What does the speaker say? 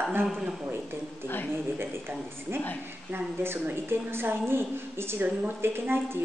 南部の方へ移転っていう命令が出たんですね。なんでその移転の際に一度に持っていけないっていう。